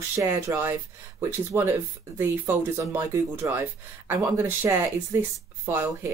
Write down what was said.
Share Drive, which is one of the folders on my Google Drive. And what I'm going to share is this file here.